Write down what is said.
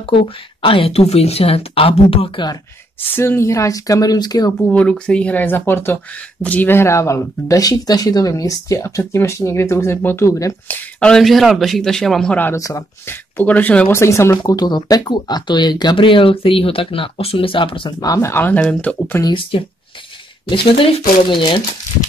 A je tu Vincent Aboubakar, silný hráč kamerunského původu, který hraje za Porto. Dříve hrával v Bešiktaši, to vím jistě, a předtím ještě někdy, to už nepamatuju kde, ale vím, že hrál v Bešiktaši a mám ho rád docela. Pokračujeme poslední samolepkou tohoto packu a to je Gabriel, který ho tak na 80% máme, ale nevím to úplně jistě. My jsme tedy v polovině.